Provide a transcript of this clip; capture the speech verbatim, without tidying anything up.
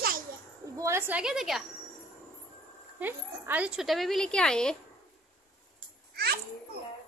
वो वाला चला गया था क्या? हैं? आज छोटा बेबी लेके आए हैं।